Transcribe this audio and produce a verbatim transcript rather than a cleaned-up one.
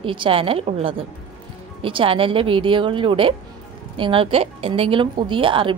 ഈ ചാനൽ ഉള്ളത്. ഈ ചാനലിലെ വീഡിയോകളിലൂടെ നിങ്ങൾക്ക് എന്തെങ്കിലും പുതിയ അറിവ്.